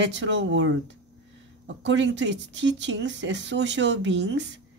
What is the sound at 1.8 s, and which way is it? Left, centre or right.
Speech, right.